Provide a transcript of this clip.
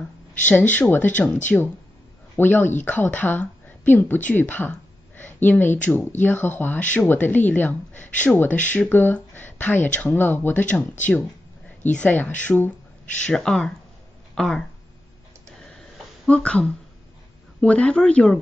神是我的拯救，我要倚靠他，并不惧怕，因为主耶和华是我的力量，是我的诗歌，他也成了我的拯救。以赛亚书12:2。Welcome. Whatever your